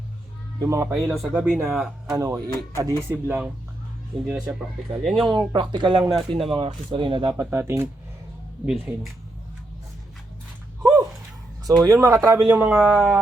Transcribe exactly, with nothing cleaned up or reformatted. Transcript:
Yung mga pailaw sa gabi na ano, i- adhesive lang, hindi na siya practical. Yan yung practical lang natin na mga accessory na dapat nating bilhin. Whew! So yun mga ka-travel, yung mga